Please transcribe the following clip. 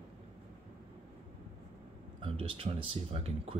I'm just trying to see if I can quickly.